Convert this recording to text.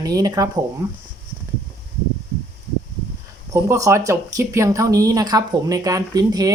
นี้นะครับผม ผมก็ขอจบคลิปเพียงเท่านี้นะครับผมในการ print test.